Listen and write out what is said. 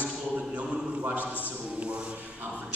Told that no one would watch the Civil War for